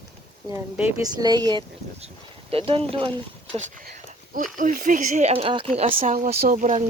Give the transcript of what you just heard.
Yan, baby slay it. Don't do ano. Tapos, uy, uy, fix eh, ang aking asawa sobrang